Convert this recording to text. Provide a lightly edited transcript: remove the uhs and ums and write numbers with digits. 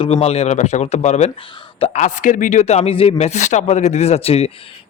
মাল নিয়ে আপনারা ব্যবসা করতে পারবেন। তো আজকের ভিডিওতে আমি যে মেসেজটা আপনাদেরকে দিতে চাচ্ছি,